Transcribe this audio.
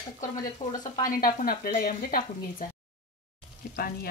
कुकरमध्ये थोडंसं पाणी टाकून आपल्याला यामध्ये टाकून घ्यायचं आहे. हे पाणी.